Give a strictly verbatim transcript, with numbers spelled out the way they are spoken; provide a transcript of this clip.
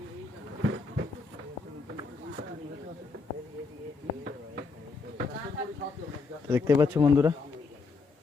তো দেখতে পাচ্ছ বন্ধুরা।